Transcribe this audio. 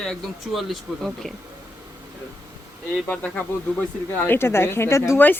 একদম 44 পর্যন্ত। ওকে। এইবার দেখাবো দুবাই সিল্কের। এটা দেখেন, এটা দুবাই।